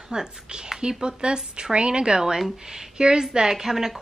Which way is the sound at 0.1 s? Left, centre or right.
Centre.